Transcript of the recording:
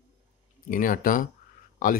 Ini ada alih.